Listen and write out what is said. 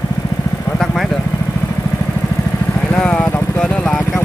Nó tắt máy được. Nó động cơ nó là K.